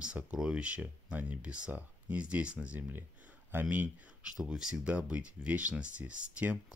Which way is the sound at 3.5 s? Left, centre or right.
Right.